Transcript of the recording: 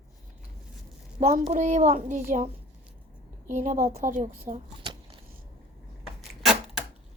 Ben burayı bantlayacağım. Yine batar yoksa.